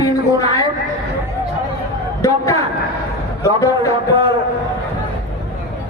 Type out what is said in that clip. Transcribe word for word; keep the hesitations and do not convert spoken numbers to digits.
तीन गुण आहेत. Doctor. Doctor doctor.